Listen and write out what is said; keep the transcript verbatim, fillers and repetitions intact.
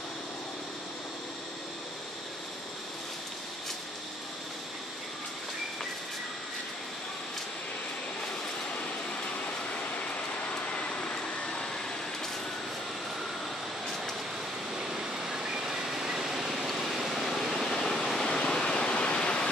(no speech)